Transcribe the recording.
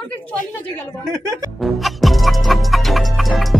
चली ना जगह।